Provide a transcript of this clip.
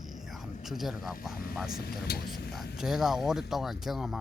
한 주제를 갖고 한 말씀 드려보겠습니다. 제가 오랫동안 경험한.